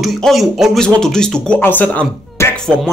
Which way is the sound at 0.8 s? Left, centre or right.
Centre.